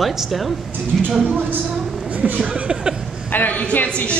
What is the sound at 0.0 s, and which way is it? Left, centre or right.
Speech, centre.